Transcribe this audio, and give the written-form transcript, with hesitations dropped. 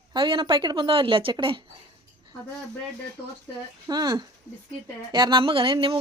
ಅವೇನೋ packet ಬಂದಾವ ಅಲ್ಲಿ ಆಚೆ ಕಡೆ. ಅದ bread toast. Biscuit. ಯಾರು, ನಮಗನೇ ನಿಮಗೆ?